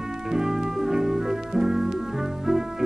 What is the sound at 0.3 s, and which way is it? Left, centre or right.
Brass instrument, centre.